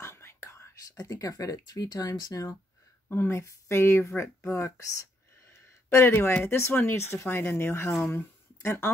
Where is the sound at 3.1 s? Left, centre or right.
Left.